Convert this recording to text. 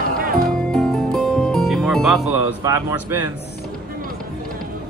A few more buffaloes, 5 more spins.